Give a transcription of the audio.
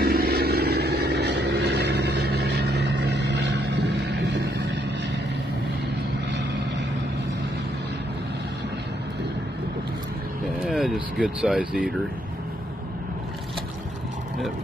Yeah, just a good sized eater. Yep.